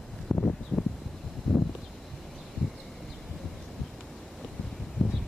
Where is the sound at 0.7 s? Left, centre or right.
Left.